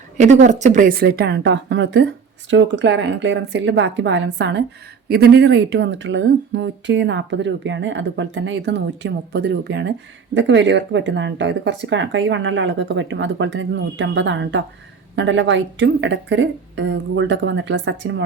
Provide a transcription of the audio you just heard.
ഇത് കുറച്ച് ബ്രേസ്ലെറ്റ് ആണ് കേട്ടോ. നമ്മളത് സ്റ്റോക്ക് ക്ലിയറൻസിൽ ബാക്കി ബാലൻസ് ആണ്. ഇതിന്റെ റേറ്റ് വന്നിട്ടുള്ളത് 140 രൂപയാണ്. അതുപോലെ തന്നെ ഇത് 130 രൂപയാണ്. ഇതൊക്കെ വലിയവർക്ക് പറ്റുന്നതാണ് കേട്ടോ. ഇത് കുറച്ച് കൈ വണ്ണുള്ള ആളുകൾക്ക് പറ്റും. അതുപോലെ തന്നെ ഇത് 150 ആണ് കേട്ടോ. നല്ല വൈറ്റും ഇടയ്ക്കൊരു ഗോൾഡൊക്കെ വന്നിട്ടുള്ള സച്ചിൻ.